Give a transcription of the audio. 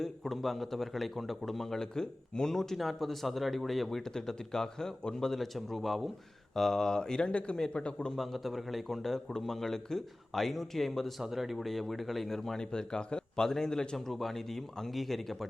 குடும்ப அங்கத்தவர்களை கொண்ட குடும்பங்களுக்கு 340 சதுர அடி உடைய வீட்டு திட்டத்திற்காக 9 லட்சம் ரூபாவும், 2க்கு மேற்பட்ட குடும்ப அங்கத்தவர்களை கொண்ட குடும்பங்களுக்கு 550 சதுர அடி உடைய வீடுகளை நிர்மாணிப்பதற்காக 15 லட்சம் ரூபாய் நிதியும் அங்கீகரிக்கப்பட்டு.